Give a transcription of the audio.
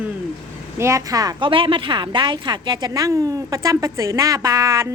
เนี่ยค่ะ ก็แวะมาถามได้ค่ะ แกจะนั่งประจ้ำประจือหน้าบาน